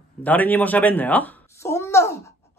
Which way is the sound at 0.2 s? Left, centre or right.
Centre.